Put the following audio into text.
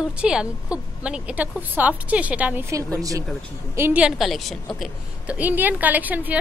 ধরছি আমি খুব, মানে এটা খুব সফট যে সেটা আমি ফিল করছি। ইন্ডিয়ান কালেকশন, ওকে। তো ইন্ডিয়ান কালেকশন।